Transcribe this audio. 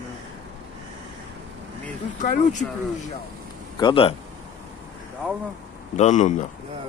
Тут Колючий приезжал. Когда? Недавно. Да ну нахуй. Да.